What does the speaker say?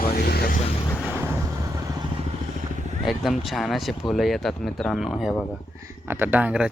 बघा, इथं पण एकदम छान असे फुलं येतात मित्रांनो. हे बघा, आता डांगरा.